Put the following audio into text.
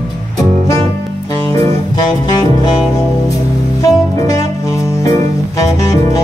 (no speech)